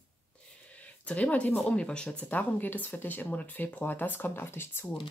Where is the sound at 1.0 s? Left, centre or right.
Left.